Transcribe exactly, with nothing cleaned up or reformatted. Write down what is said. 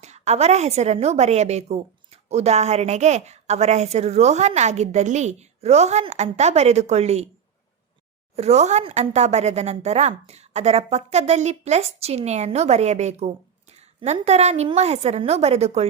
ಅವರ ಹೆಸರನ್ನು ಬರೆಯಬೇಕು. ಉದಾಹರಣೆಗೆ, ಅವರ ಹೆಸರು ರೋಹನ್ ಆಗಿದ್ದಲ್ಲಿ ರೋಹನ್ ಅಂತ ಬರೆದುಕೊಳ್ಳಿ. ರೋಹನ್ ಅಂತ ಬರೆದ ನಂತರ ಅದರ ಪಕ್ಕದಲ್ಲಿ ಪ್ಲಸ್ ಚಿಹ್ನೆಯನ್ನು ಬರೆಯಬೇಕು. ನಂತರ ನಿಮ್ಮ ಹೆಸರನ್ನು ಬರೆದುಕೊಳ್ಳಿ.